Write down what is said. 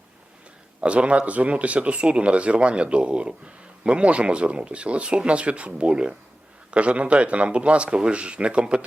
А звернутися до суду на розірвання договору. Ми можемо звернутися, але суд нас відфутболює. Каже, надайте нам, будь ласка, ви ж некомпетентні.